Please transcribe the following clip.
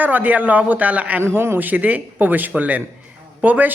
রাদিয়াল্লাহু তাআলা আনহু মসজিদে প্রবেশ করলেন। প্রবেশ